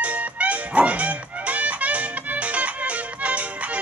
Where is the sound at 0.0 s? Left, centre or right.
Right.